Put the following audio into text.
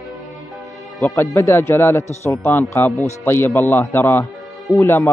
وقد بدأ جلالة السلطان قابوس طيب الله ثراه أولى.